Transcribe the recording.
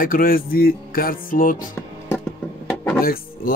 Micro SD card slot. Next.